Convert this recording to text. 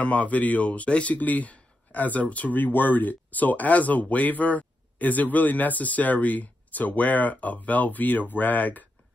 My videos, basically, to reword it. So as a waver, is it really necessary to wear a Velveeta rag?